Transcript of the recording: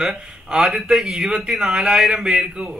ആദ്യത്തെ 24,000 പേർക്ക്.